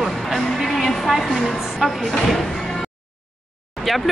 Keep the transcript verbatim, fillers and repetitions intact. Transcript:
I'm leaving in five minutes. Okay, okay. Jeg blev.